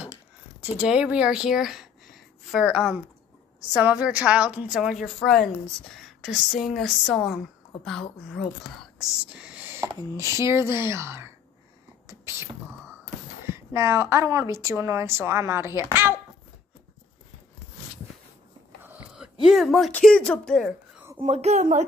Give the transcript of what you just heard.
Today we are here for some of your child and some of your friends to sing a song about Roblox. And here they are, the people. Now, I don't want to be too annoying, so I'm out of here. Ow! Yeah, my kid's up there. Oh my god, my